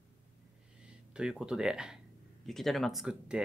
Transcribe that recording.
ということで、雪だるま作って。